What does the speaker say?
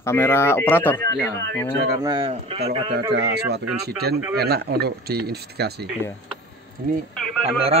Kamera operator? Iya, ya, karena kalau ada suatu insiden enak untuk diinvestigasi. Iya. Ini kamera.